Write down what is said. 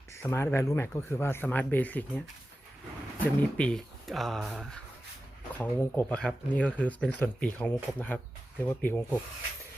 Smart Value Max ก็คือว่า Smart Basic เนี่ย จะมีปีก ของวงกบอะครับ นี่ก็คือเป็นส่วนปีกของวงกบนะครับเรียกว่าปีกวงกบ